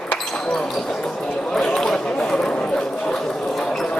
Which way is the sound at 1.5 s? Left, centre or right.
Centre.